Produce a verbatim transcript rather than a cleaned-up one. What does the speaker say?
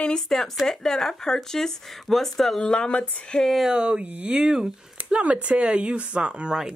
Mini stamp set that I purchased was the Llama Tell You. Llama Tell You something right.